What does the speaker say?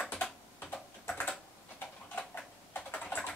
(no speech)